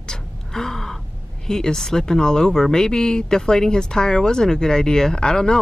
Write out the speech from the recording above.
He is slipping all over. Maybe deflating his tire wasn't a good idea. I don't know.